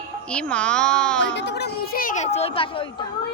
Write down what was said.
ই মা, ওইটা তো পুরো মুছে গেছে ওই পাশে ওইটা।